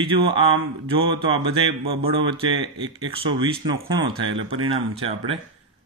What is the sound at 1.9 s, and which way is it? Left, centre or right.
A man's voice, centre.